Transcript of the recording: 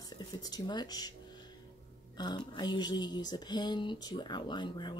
If it's too much, I usually use a pen to outline where I